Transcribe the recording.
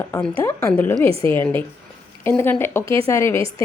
అంతా అందులో వేసేయండి. ఎందుకంటే ఒకేసారి వేస్తే.